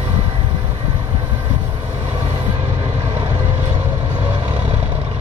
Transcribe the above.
(no speech)